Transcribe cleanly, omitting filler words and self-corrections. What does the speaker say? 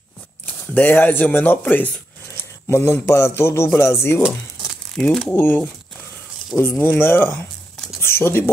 R$ 10 é o menor preço. Mandando para todo o Brasil, ó. E os bonecos, ó. Show de bola.